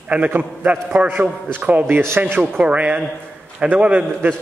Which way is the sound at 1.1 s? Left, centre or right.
Right.